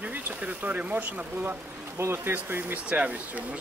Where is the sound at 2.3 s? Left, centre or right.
Right.